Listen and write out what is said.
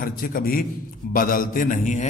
खर्चे कभी बदलते नहीं हैं।